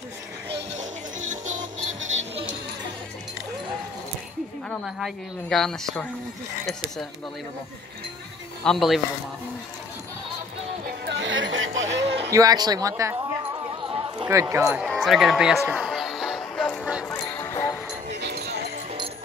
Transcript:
I don't know how you even got in the store. This is unbelievable. Unbelievable, Mom. You actually want that? Good God. Better get a basket.